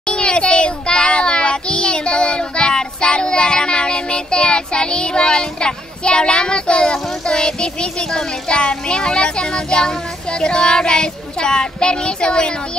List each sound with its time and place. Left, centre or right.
0.0 s child singing: left
10.4 s speech: left